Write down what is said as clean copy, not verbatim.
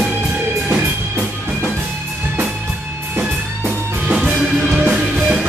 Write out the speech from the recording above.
(no speech)